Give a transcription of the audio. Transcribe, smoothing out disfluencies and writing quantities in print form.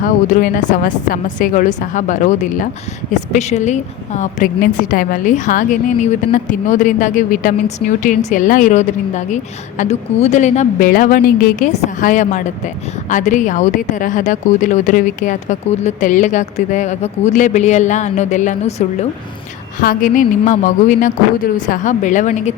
ಉದುರುವಿನ ಸಮಸ್ಯೆಗಳು ಸಹ ಬರೋದಿಲ್ಲ, ಎಸ್ಪೆಷಲಿ ಪ್ರೆಗ್ನೆನ್ಸಿ ಟೈಮಲ್ಲಿ. ಹಾಗೆಯೇ ನೀವು ಇದನ್ನು ತಿನ್ನೋದ್ರಿಂದಾಗಿ ವಿಟಮಿನ್ಸ್, ನ್ಯೂಟ್ರಿಯೆಂಟ್ಸ್ ಎಲ್ಲ ಇರೋದ್ರಿಂದಾಗಿ ಅದು ಕೂದಲಿನ ಬೆಳವಣಿಗೆಗೆ ಸಹಾಯ ಮಾಡುತ್ತೆ. ಆದರೆ ಯಾವುದೇ ತರಹದ ಕೂದಲು ಉದುರುವಿಕೆ ಅಥವಾ ಕೂದಲು ತೆಳ್ಳಗಾಗ್ತಿದೆ ಅಥವಾ ಕೂದಲೇ ಬೆಳೆಯಲ್ಲ ಅನ್ನೋದೆಲ್ಲನೂ ಸುಳ್ಳು. ಹಾಗೆಯೇ ನಿಮ್ಮ ಮಗುವಿನ ಕೂದಲು ಸಹ ಬೆಳವಣಿಗೆ.